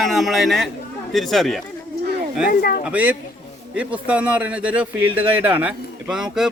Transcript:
നമ്മളതിനെ തിരിച്ചറിയാം. അപ്പോൾ ഈ പുസ്തകം എന്ന് പറയുന്നത് ഇതൊരു ഫീൽഡ് ഗൈഡാണ്. ഇപ്പോൾ നമുക്ക്